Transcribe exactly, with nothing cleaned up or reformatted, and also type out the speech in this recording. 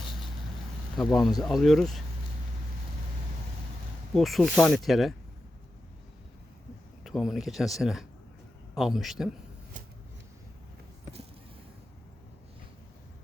Tabağımızı alıyoruz. Bu Sultani tere. Tohumunu geçen sene almıştım.